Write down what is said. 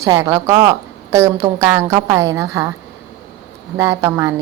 แฉกแล้วก็เติมตรงกลางเข้าไปนะคะ ได้ประมาณ